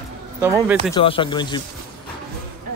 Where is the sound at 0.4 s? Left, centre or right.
Centre.